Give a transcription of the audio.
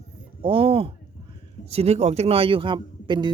โอ้ สินึกออกจักหน่อยอยู่ครับ เป็นดิน